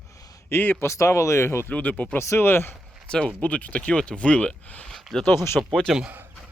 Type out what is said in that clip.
І поставили, от люди попросили, це будуть такі от вили. Для того, щоб потім.